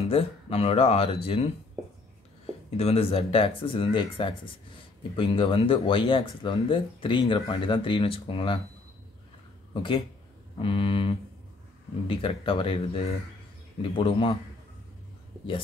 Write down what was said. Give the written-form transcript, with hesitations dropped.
வந்து நம்மளோட ஆரிஜின், இது வந்து z axis, இது வந்து எக்ஸ் ஆக்சிஸ். இப்போ இங்கே வந்து ஒய் ஆக்சிஸில் வந்து 3ங்கிற பாயிண்ட் தான் 3ன்னு வச்சுக்கோங்களேன். ஓகே, இப்படி கரெக்டாக வரைகிறது, இப்படி போடுவோமா? எஸ்.